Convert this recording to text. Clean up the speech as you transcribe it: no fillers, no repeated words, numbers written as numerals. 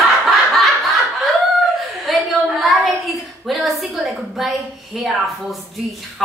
When you're married, when I was single, I could buy hair for sijui.